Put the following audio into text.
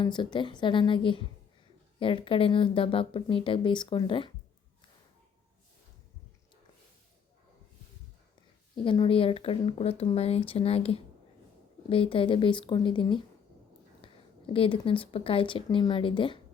ಅನಿಸುತ್ತೆ. ಸಡನ್ನಾಗಿ ಎರಡು ಕಡೆಯೂ ದಬ್ಬಾಕ್ಬಿಟ್ಟು ನೀಟಾಗಿ ಬೇಯಿಸ್ಕೊಂಡ್ರೆ. ಈಗ ನೋಡಿ, ಎರಡು ಕಡೆಯೂ ಕೂಡ ತುಂಬಾ ಚೆನ್ನಾಗಿ ಬೇಯ್ತಾಯಿದೆ, ಬೇಯಿಸ್ಕೊಂಡಿದ್ದೀನಿ. ಹಾಗೆ ಇದಕ್ಕೆ ನಾನು ಸ್ವಲ್ಪ ಕಾಯಿ ಚಟ್ನಿ ಮಾಡಿದ್ದೆ.